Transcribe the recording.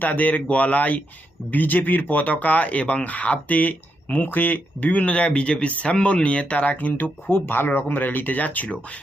তাদের গলায় বিজেপির পতাকা এবং হাতে মুখে বিভিন্ন জায়গায় বিজেপির সিম্বল নিয়ে তারা কিন্তু খুব ভালো রকম র্যালিতে যাচ্ছিল।